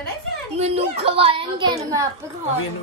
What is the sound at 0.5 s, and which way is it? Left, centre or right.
A man's voice, centre.